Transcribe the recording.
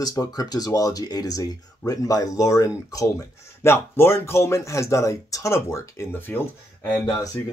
This book, Cryptozoology A to Z, written by Loren Coleman. Now, Loren Coleman has done a ton of work in the field, and so you can